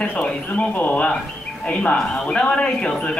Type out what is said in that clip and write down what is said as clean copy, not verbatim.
瀬戸出雲号は今小田原駅を通過。